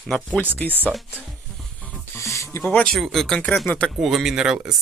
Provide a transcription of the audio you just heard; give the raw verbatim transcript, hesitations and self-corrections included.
На польський сайт. І побачив е, конкретно такого Mineral.